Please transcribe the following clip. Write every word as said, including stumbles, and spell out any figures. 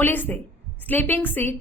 પોલીસે sleeping seat.